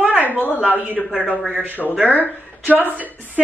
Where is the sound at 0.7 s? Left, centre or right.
Right.